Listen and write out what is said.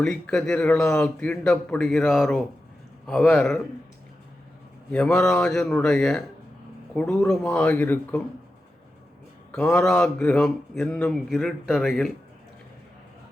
ஒளிக்கதிர்களால் தீண்டப்படுகிறாரோ அவர் யமராஜனுடைய கொடூரமாக இருக்கும் காராகிருகம் என்னும் இருட்டறையில்.